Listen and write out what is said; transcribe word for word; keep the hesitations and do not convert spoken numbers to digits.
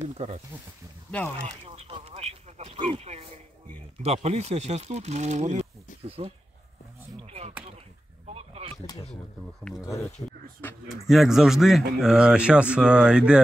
Один карась. Давай. Да, поліція зараз тут, ну вони. Що що? Зараз я телефоную гарячу. Як завжди, зараз йде.